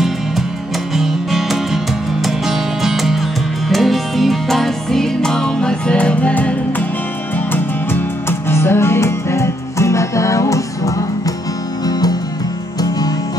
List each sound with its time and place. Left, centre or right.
0.9 s music: centre; by 10.6 s left